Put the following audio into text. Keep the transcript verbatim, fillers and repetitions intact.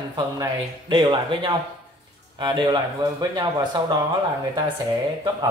Phần này đều lại với nhau, à, đều lại với nhau và sau đó là người ta sẽ cấp ẩm.